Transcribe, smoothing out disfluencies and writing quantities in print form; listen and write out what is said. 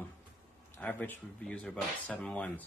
Average reviews are about 7.1.